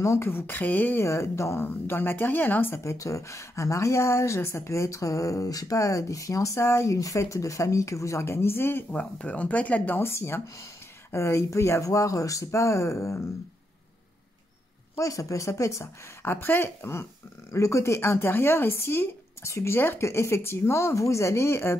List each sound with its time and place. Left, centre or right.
0.0 s a woman's voice: left
1.0 s a woman's voice: left
2.8 s speech: left
8.9 s speech: centre; by 13.2 s left
15.0 s speech: left